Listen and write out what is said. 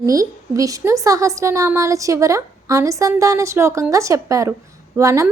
విష్ణు సహస్రనామాల చివర అనుసంధాన శ్లోకంగా చెప్పారు.